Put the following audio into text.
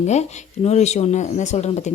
இன்னொரு விஷயம் ஒன்று என்ன சொல்கிறேன்னு பார்த்தீங்கன்னா.